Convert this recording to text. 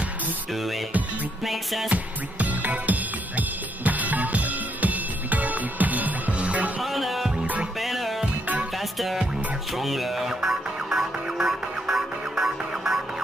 Do it. Makes us harder, better, faster, stronger.